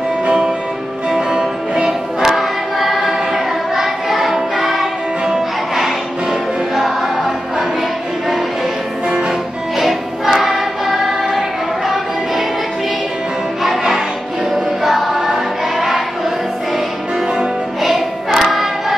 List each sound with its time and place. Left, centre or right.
1.1 s music: centre
6.7 s music: centre
9.8 s music: centre
13.6 s music: centre
14.5 s choir: centre
17.8 s choir: centre